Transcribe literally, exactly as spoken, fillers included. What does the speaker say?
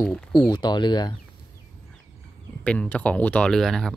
อู่ต่อเรือ เป็นเจ้าของอู่ต่อเรือนะครับ